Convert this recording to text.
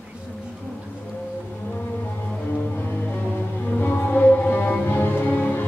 (no speech)